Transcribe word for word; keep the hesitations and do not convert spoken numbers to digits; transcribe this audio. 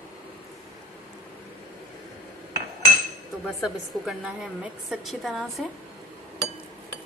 तो बस अब इसको करना है मिक्स अच्छी तरह से।